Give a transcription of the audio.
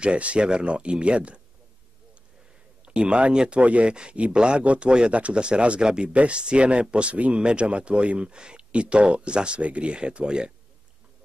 Sjeverno i mjed. Imanje tvoje i blago tvoje daću da se razgrabi bez cijene po svim međama tvojim, i to za sve grijehe tvoje.